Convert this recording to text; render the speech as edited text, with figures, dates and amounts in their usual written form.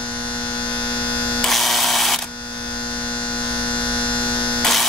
(no speech)